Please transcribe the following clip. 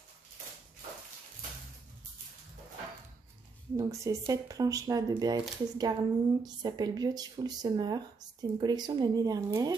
Donc c'est cette planche-là de Béatrice Garny qui s'appelle Beautiful Summer. C'était une collection de l'année dernière.